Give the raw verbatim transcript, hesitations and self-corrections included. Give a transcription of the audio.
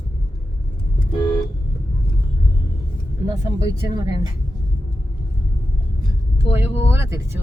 എന്നാ സംഭവിച്ചെന്ന് പറയണ്ടേ? പോയ പോലെ തിരിച്ചു.